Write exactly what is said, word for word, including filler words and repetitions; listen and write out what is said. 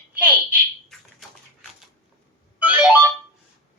H.